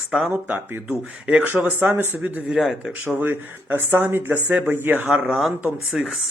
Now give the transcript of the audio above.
Встану та піду. І якщо ви самі собі довіряєте, якщо ви самі для себе є гарантом цих.